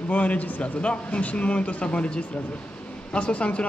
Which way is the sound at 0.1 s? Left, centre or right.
Left.